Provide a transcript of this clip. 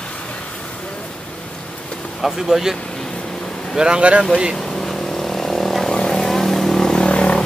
Makasih Bu Haji. Biar langganan Bu Haji.